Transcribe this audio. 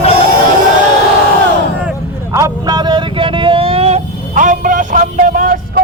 আপনাদেরকে নিয়ে আমরা সামনে মার্চ।